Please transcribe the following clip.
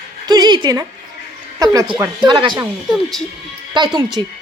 तुझी इथे ना तपला तू काढ, मला काय सांगू नको. तुमची. काय तुमची?